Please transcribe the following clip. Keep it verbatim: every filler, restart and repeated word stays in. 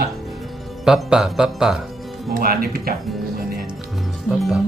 빠빠, 빠빠. เมื่อวานนี้ไปจับงูมาเนี่ย 음, 빠빠.